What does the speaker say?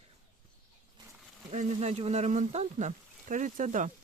Я не знаю, чи вона ремонтантна. Кажеться, да.